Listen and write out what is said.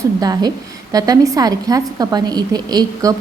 सुद्धा आहे. तर आता मी सारख्याच कपाने इथे 1 कप.